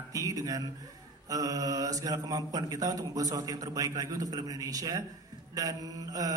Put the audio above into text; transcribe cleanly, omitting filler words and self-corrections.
Dengan segala kemampuan kita untuk membuat sesuatu yang terbaik lagi untuk film Indonesia dan.